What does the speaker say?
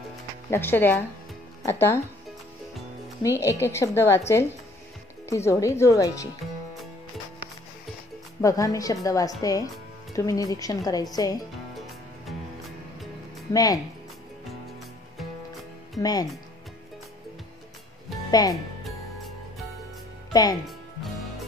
लक्ष द्या. आता मी एक एक शब्द वाचेल, ती जोडी जुळवायची. बघा, मी शब्द वाचते, तुम्ही निरीक्षण करायचे. Man, man, pan, pan.